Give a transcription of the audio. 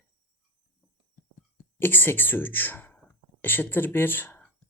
X eksi 3 eşittir 1.